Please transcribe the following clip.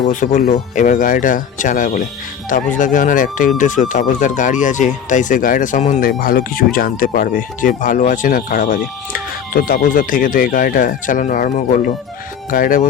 বসে পড়লো, এবার গাড়িটা চালায় বলে। তাপসদাকে আনার একটাই উদ্দেশ্য, তাপসদার গাড়ি আছে, তাই সে গাড়িটা সম্বন্ধে ভালো কিছু জানতে পারবে যে ভালো আছে না খারাপ আছে। তো তাপসদা থেকে থেকে গাড়িটা চালানো আরম্ভ করলো। গাড়িটা।